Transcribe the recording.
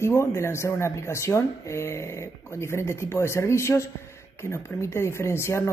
De lanzar una aplicación con diferentes tipos de servicios que nos permite diferenciarnos.